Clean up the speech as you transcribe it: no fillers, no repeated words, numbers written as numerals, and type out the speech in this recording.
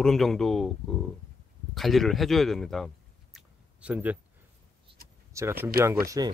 보름 정도 그 관리를 해줘야 됩니다. 그래서 이제 제가 준비한 것이